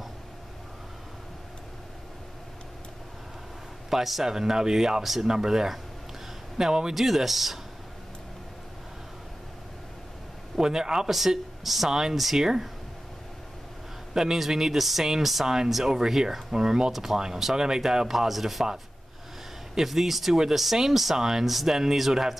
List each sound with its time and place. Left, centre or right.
3.9 s speech: centre
6.9 s speech: centre
10.6 s speech: centre
11.1 s speech: centre
14.1 s speech: centre